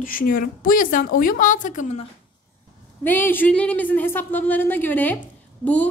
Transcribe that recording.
Düşünüyorum. Bu yüzden oyum A takımına. Ve jürilerimizin hesaplamalarına göre bu